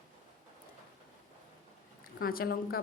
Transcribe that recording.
কাঁচা লঙ্কা।